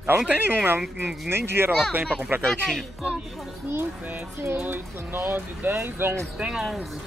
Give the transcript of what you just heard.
Ela não tem nenhuma, nem dinheiro ela tem pra comprar cartinha. 5, 7, 8, 9, 10, 11. Tem 11.